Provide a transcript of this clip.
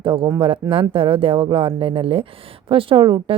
ನಾನು ತರೋದು ಯಾವಾಗಲೂ ಆನ್ಲೈನಲ್ಲಿ. ಫಸ್ಟ್ ಅವಳು.